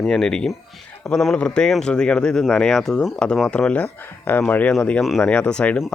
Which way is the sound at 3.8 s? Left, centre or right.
Left.